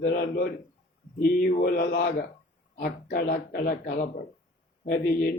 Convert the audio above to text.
సముద్రంలోని దీవులలాగా అక్కడక్కడ కనపడు. ప్రతి.